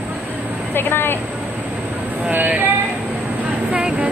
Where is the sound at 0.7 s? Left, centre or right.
Left.